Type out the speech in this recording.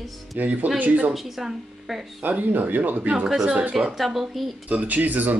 Yeah, you put the cheese on. No, you put the cheese on first. How do you know? You're not the beans on toast expert. No, because it'll get double heat. So the cheese is